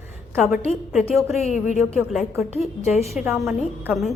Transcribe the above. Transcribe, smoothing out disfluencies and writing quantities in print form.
కాబట్టి ప్రతి ఒక్కరు ఈ వీడియోకి ఒక లైక్ కొట్టి జై శ్రీరామ్ అని కమెంట్.